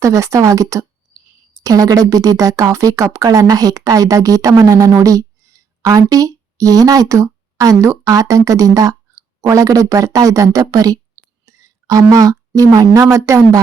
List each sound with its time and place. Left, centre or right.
0.0 s speech: right
11.4 s whispering: right
12.1 s speech: right